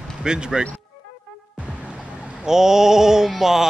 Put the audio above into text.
Binge break. Oh my.